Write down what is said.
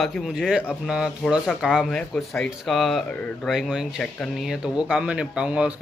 बाकी मुझे अपना थोड़ा सा काम है, कुछ साइट्स का drawing wing check करनी है, तो वो काम मैं निपटाऊंगा। उसके।